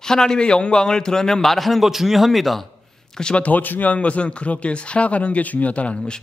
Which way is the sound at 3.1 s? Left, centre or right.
Centre.